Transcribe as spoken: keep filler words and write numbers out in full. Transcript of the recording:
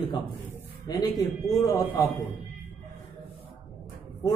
Incomplete, यानी कि पूर्ण और अपूर्ण। पूर्ण।